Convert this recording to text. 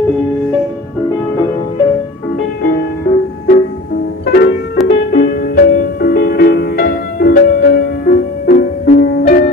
(no speech)